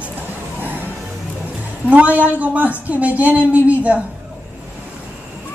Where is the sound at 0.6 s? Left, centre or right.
Right.